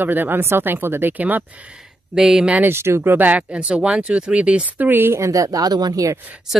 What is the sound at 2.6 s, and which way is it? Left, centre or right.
Speech, right.